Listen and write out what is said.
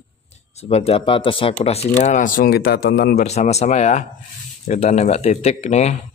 Seperti apa tes akurasinya, langsung kita tonton bersama-sama ya. Kita nembak titik nih.